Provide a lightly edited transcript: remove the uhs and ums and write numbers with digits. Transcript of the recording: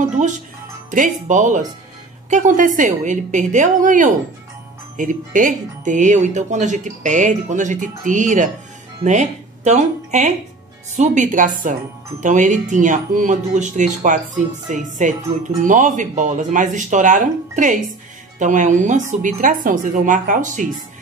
Duas, três bolas. O que aconteceu? Ele perdeu ou ganhou? Ele perdeu. Então, quando a gente perde, quando a gente tira, né? Então, é subtração. Então, ele tinha 1, 2, 3, 4, 5, 6, 7, 8, 9 bolas, mas estouraram 3. Então, é uma subtração. Vocês vão marcar o X.